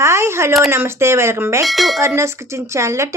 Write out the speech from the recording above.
Hi, hello, నమస్తే, welcome back to Aruna's kitchen channel.